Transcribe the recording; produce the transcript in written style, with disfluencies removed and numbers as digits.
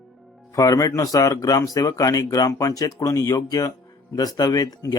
फॉर्मेटनुसार ग्रामसेवक आणि ग्रामपंचायतकडून योग्य दस्तावेज.